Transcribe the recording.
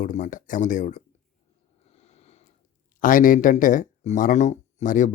అన్నమాట యమదేవుడు. ఆయన ఏంటంటే మరణం మరియు